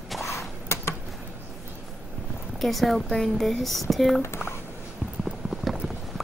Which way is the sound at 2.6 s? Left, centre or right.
Centre.